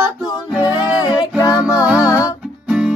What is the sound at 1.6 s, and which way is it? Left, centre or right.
Music, left.